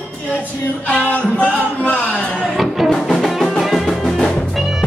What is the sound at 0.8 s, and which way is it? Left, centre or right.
Music, left.